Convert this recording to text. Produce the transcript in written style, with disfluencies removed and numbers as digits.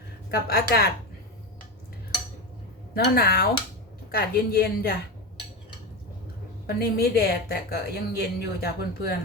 กับอากาศ หนาวหนาวๆอากาศเย็นๆจ้ะ วันนี้มีแดดแต่ก็ยังเย็นอยู่จ้ะเพื่อนๆ